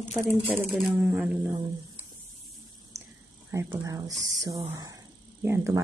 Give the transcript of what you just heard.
Pa rin talaga ng ano ng Iplehouse. So, yan.